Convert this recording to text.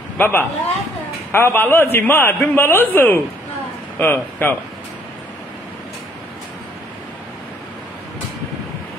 বাবা হ্যাঁ ভালো আছি। মা তুমি ভালো আছো? হ্যাঁ খাও।